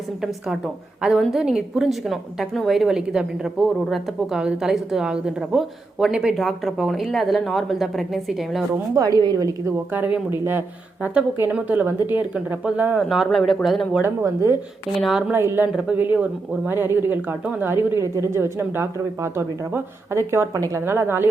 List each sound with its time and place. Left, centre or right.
0.2 s a woman's voice: centre
9.0 s a woman's voice: right
9.9 s a woman's voice: right
13.0 s a woman's voice: centre
14.0 s speech: right
14.9 s a woman's voice: centre
15.3 s speech: right